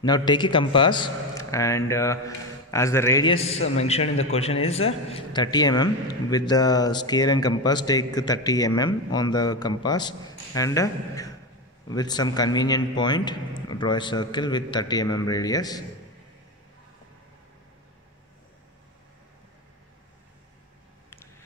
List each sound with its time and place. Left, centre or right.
0.0 s a man's voice: centre